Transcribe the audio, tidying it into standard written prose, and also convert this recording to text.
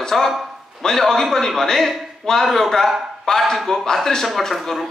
छ। मैले अघि पनि भने उहाँहरू एउटा पार्टीको भातृ सङ्गठनको रूपमा।